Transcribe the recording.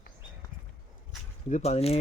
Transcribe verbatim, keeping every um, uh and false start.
ഇത് പതിനേഴ്.